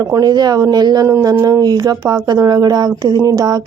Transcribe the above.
ಮಾಡ್ಕೊಂಡಿದ್ದೆ. ಅವನ್ನೆಲ್ಲನೂ ನಾನು ಈಗ ಪಾಕದೊಳಗಡೆ ಹಾಕ್ತಿದ್ದೀನಿ. ಇದು.